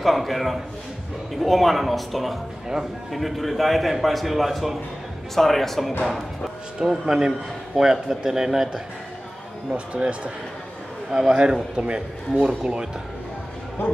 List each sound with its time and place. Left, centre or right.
0.0 s a man's voice: centre
6.8 s speech: centre
9.9 s a man's voice: right
11.1 s a man's voice: centre